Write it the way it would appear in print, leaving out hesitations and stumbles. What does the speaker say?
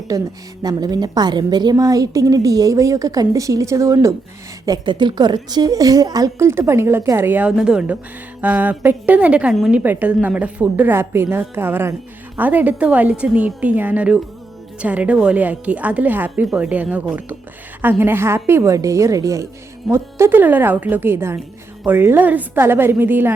കിട്ടുമെന്ന്. നമ്മൾ പിന്നെ പാരമ്പര്യമായിട്ട് ഇങ്ങനെ DIY ഒക്കെ കണ്ട് ശീലിച്ചതുകൊണ്ടും രക്തത്തിൽ കുറച്ച് അൽക്കുലത്തെ പണികളൊക്കെ അറിയാവുന്നതുകൊണ്ടും പെട്ടെന്ന് എന്റെ കൺമുന്നിൽ പെട്ടത് നമ്മുടെ ഫുഡ് റാപ്പ് ചെയ്യുന്ന കവറാണ്. അതെടുത്ത് വലിച്ച് നീട്ടി ഞാനൊരു ചരട് പോലെയാക്കി അതിൽ ഹാപ്പി ബർത്ത്ഡേ അങ്ങ് കോർത്തു. അങ്ങനെ ഹാപ്പി ബർത്ത്ഡേയും റെഡിയായി. മൊത്തത്തിലുള്ളൊരു ഔട്ട്ലുക്ക് ഇതാണ്. ഉള്ള ഒരു സ്ഥലപരിമിതിയിലാണ്.